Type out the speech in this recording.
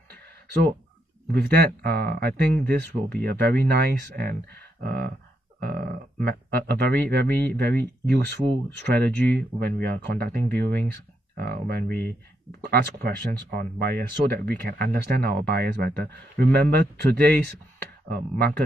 So with that, I think this will be a very nice and a very, very, very useful strategy when we are conducting viewings, when we ask questions on buyers, so that we can understand our buyers better. Remember, today's market.